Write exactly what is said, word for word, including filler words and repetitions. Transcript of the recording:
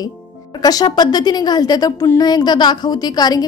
कशा पद्धतीने घालते तर पुन्हा एकदा दाखवते, कारण की.